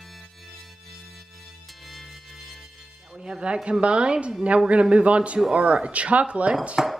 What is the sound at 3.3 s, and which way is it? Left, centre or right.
A woman's voice, right.